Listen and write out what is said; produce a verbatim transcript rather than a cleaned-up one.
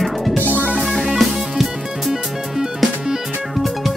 (no speech)